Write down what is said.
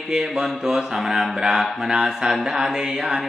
Te bhonto samaṇabrāhmaṇā saddhā deyyāni